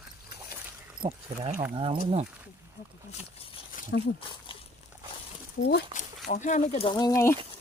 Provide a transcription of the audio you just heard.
โอ้ เสียดายออกห่างหมดเนาะ โอ้ย ออกห่างมีแต่ดอกใหญ่ๆ